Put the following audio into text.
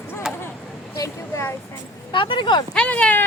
Thank you guys. তাড়াতাড়ি কর। Hello.